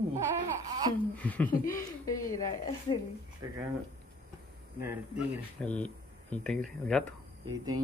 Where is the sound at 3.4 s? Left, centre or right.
Centre.